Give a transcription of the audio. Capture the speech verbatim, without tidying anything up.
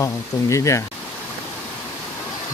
ตรงนี้เนี่ย